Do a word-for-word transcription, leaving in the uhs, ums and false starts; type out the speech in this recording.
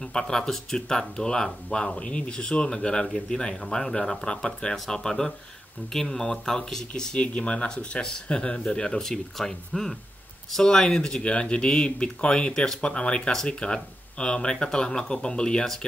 empat ratus juta dolar. Wow, ini disusul negara Argentina ya. Kemarin udah rapat-rapat ke El Salvador, mungkin mau tahu kisi-kisi gimana sukses dari adopsi Bitcoin. Hmm. Selain itu juga, jadi Bitcoin E T F spot Amerika Serikat, eh, mereka telah melakukan pembelian sekitar